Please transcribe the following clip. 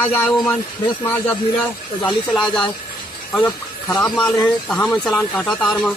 जाए वो मन फ्रेश माल जब मिला तो जाली चलाया जाए और जब खराब माल रहे तो हमन चालान काटा तार में।